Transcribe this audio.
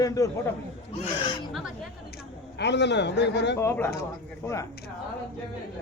ஆனந்தண்ணா அப்படியே பாரு. போங்க.